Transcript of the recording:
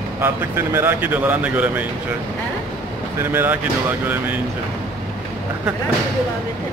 Artık seni merak ediyorlar anne göremeyince. He? Seni merak ediyorlar göremeyince. Merak ediyorlar.